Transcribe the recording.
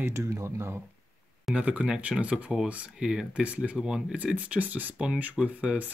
I do not know. Another connection is, of course, here, this little one. It's just a sponge with